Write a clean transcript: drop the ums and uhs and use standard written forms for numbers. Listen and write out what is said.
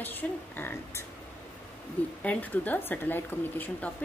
Question and the end to the satellite communication topic.